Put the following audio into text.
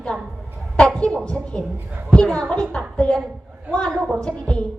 กัน แต่ที่หม่อมฉันเห็น พี่นางไม่ได้ตักเตือนว่าลูกของฉันดี